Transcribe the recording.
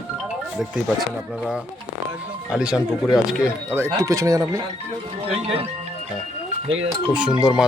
দেখতেই পাচ্ছেন আপনারা আলিশান পুকুরে আজকে। দাদা একটু পেছনে যান আপনি। হ্যাঁ, খুব সুন্দর মাছ।